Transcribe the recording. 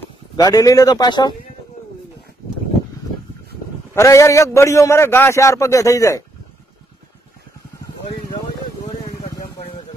ગાડી લઈ લે તો પાછો. અરે યાર, એક બળીઓ મારે ઘા ચાર પગે થઈ જાય.